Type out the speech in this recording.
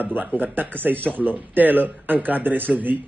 Droite nga takk say soxna, teel a encadrer sa vie.